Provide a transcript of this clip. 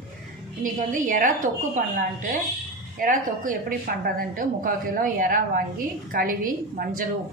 இன்றைக்கி வந்து எறா தொக்கு பண்ணலான்ட்டு, எறா தொக்கு எப்படி பண்ணுறதுன்ட்டு 3/4 கிலோ எறா வாங்கி கழுவி மஞ்சள்.